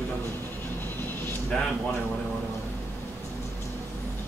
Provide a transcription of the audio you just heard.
Damn, on है, on है, on है, on है।